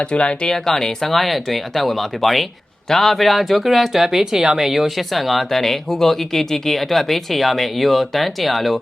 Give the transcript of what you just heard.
ဇူလိုင်1ရက်ကနေ15ရက်အတွင်းအသက်ဝင်မှာဖြစ်ပါတယ်။ဒါဟာဗီတာဂျိုကရက်အတွက်ပေးချေရမယ့်ယူရို85သန်းနဲ့ဟူဂို EKTK အတွက်ပေးချေရမယ့်ယူရိုတန်း100လို့။